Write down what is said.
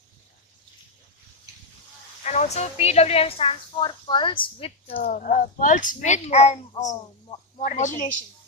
And also PWM stands for pulse with Pulse width and modulation. Modulation.